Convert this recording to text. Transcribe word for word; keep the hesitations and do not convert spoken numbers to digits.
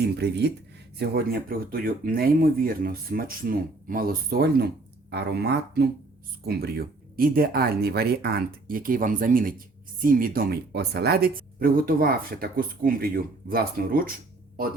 Всім привіт! Сьогодні я приготую неймовірно смачну, малосольну, ароматну скумбрію. Ідеальний варіант, який вам замінить всім відомий оселедець. Приготувавши таку скумбрію власноруч,